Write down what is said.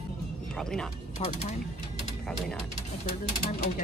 Probably not. Part-time? Probably not. A third of the time? Okay.